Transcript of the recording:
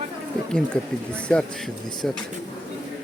Пекінка 50, 60.